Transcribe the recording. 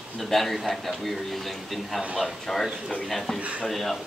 The battery pack that we were using didn't have a lot of charge, so we had to put it up.